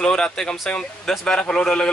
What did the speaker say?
Floor आते हैं, कम से कम 10-12 फ्लोर अलग।